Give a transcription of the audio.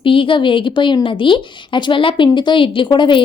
క్రిస్పీగా వేగిపోయి ఉన్నది. యాక్చువల్గా పిండితో ఇడ్లీ కూడా.